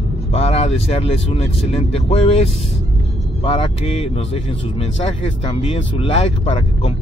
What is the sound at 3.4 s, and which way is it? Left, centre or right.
Speech, left.